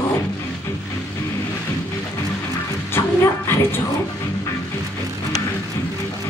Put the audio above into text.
정면 아래쪽.